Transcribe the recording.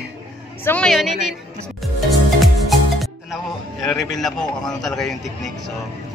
So ngayon, hindi Ito na po, i-reveal na po kung ano talaga yung technique. So,